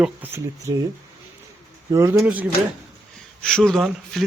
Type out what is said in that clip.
Yok bu filtreyi. Gördüğünüz gibi şuradan filtre.